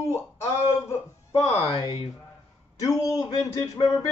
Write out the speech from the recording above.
Of 5. Dual vintage memorabilia.